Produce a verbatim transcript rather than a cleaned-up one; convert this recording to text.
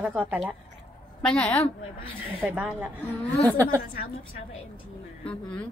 แล้วก็ไปละ ไปไหนอ่ะ ไปบ้านละ อืม ซื้อมาตอนเช้าเมื่อเช้าไปเอ็มทีมา อือหือ